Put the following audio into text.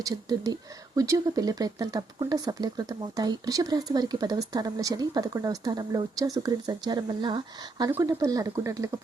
చెందుతుంది. ఉద్యోగ పెళ్లి ప్రయత్నాలు తప్పకుండా సఫలీకృతం అవుతాయి. వృషభ రాశి వారికి 10వ స్థానంలో శని, 11వ స్థానంలో ఉచ్చ శుక్రుని సంచారం వల్ల అనుకున్న పనులు అనుకున్నట్లుగా.